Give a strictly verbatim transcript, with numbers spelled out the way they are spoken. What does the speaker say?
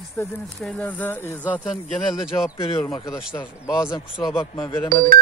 İstediğiniz şeylerde zaten genelde cevap veriyorum arkadaşlar. Bazen kusura bakmayın veremedik.